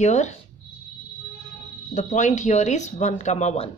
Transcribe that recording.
Here the point here is 1 comma 1.